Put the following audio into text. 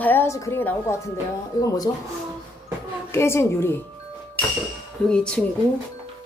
봐야지 그림이 나올 것 같은데요. 이건 뭐죠? 깨진 유리. 여기 2층이고.